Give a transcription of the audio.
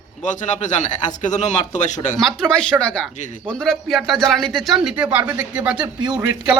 বলছেন আপনি জান, আজকের জন্য মাত্র 2200 টাকা। মাত্র 2200 টাকা। জি। বন্ধুরা, পেয়ারটা যারা নিতে চান নিতে পারবে। দেখতে পাচ্ছেন pure red colour.